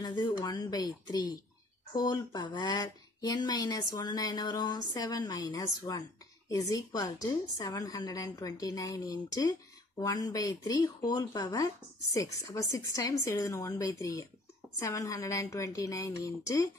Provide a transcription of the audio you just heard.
என்னது? 1 by 3 whole power n minus ஒன்னுனா என்ன வரும்? 7 minus 1 is equal to 729 into 1 by 3 whole power 6. அப்போ 6 times எழுதணும் 1 by 3. 729 into.